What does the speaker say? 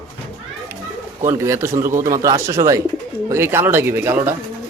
কোন কি ভাই, এত সুন্দর কবুতর মাত্র 800 ভাই। এই কালোটা কি ভাই, কালোটা?